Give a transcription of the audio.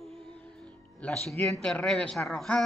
Las siguientes redes arrojadas.